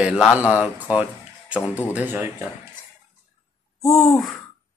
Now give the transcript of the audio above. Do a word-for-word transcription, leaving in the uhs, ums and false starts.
Lá là khó trồng tủ thế sao chả.